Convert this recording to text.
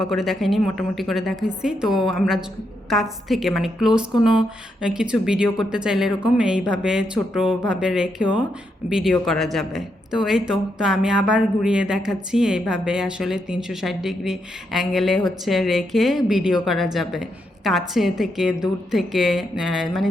করে দেখাইনি, মোটামুটি করে দেখাইছি। তো আমরা কাছ থেকে মানে ক্লোজ কোনো কিছু ভিডিও করতে চাইলে এরকম এইভাবে ছোটোভাবে রেখেও ভিডিও করা যাবে। তো এই তো আমি আবার ঘুরিয়ে দেখাচ্ছি এইভাবে আসলে 360 ডিগ্রি অ্যাঙ্গেলে হচ্ছে রেখে ভিডিও করা যাবে, কাছে থেকে দূর থেকে, মানে।